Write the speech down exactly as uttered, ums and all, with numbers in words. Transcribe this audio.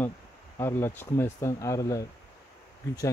Arilar chiqmasdan arilar gulchang.